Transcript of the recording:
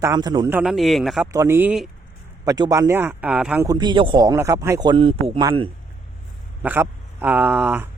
ตามถนนเท่านั้นเองนะครับ ตอนนี้ ปัจจุบันเนี้ยทางคุณพี่เจ้าของนะครับ ให้คนปลูกมัน นะครับ